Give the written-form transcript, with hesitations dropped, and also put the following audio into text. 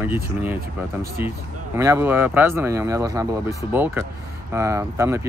Помогите мне, типа, отомстить. У меня было празднование, у меня должна была быть футболка. Там написано.